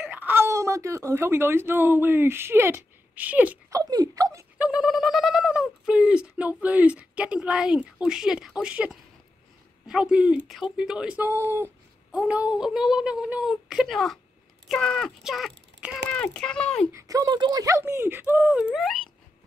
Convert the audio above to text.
Oh my god! Oh, help me, guys! No way! Shit! Shit! Help me! Help me! No, no, no, no, no, no, no, no, no! Please! No, please! Getting flying! Oh shit! Oh shit! Help me! Help me, guys! No! Oh no! Oh no! Oh no! Oh no! Come on! Come on! Come on! Come on! Come on! Go on! Help me! Oh, right?